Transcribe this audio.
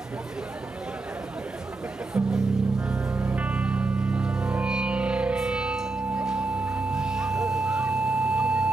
(no speech)